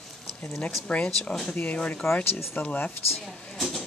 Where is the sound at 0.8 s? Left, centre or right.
Left.